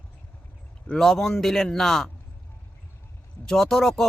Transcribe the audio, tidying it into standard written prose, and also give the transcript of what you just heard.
লবণ দিলেন না, যত রকম।